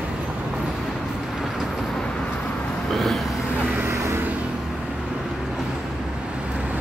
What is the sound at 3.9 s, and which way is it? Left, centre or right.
Vehicle, right.